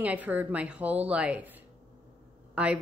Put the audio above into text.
I've heard my whole life. I